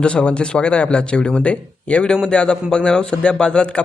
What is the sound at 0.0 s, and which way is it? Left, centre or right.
Speech, left.